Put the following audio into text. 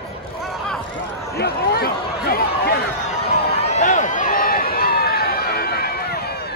Go, go, go, get it. Go!